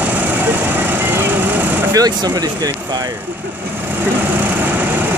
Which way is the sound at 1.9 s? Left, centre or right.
Right.